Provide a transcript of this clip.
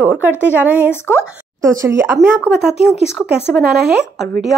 Store करते जाना है इसको। तो चलिए अब मैं आपको बताती हूँ कि इसको कैसे बनाना है और वीडियो।